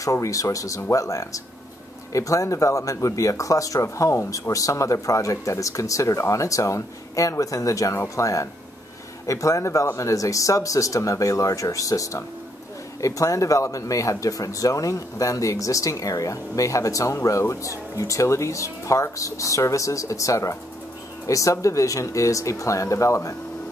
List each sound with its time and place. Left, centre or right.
0.0 s speech: left